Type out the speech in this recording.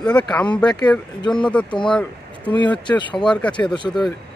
দাদা, কামব্যাকের জন্য তো তুমি হচ্ছে সবার কাছে এত।